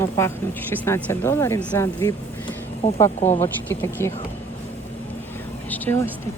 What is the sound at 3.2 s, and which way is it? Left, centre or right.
Speech, left.